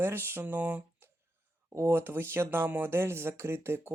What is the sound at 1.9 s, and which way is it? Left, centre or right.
Speech, right.